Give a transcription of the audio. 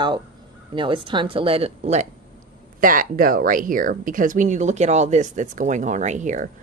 You know, it's time to let that go right here, because we need to look at all this that's going on right here.